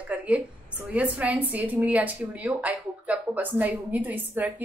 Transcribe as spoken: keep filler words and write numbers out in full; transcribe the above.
करिए। So yes friends, ये थी मेरी आज की video. I hope कि आपको पसंद आई होगी। तो इसी तरह की।